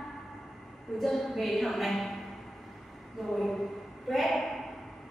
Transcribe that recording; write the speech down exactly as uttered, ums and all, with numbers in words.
Đúng chưa? Về thẳng này. Rồi press.